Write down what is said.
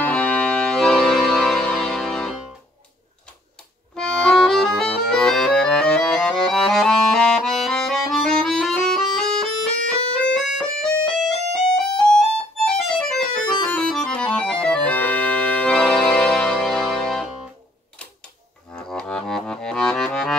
(no speech)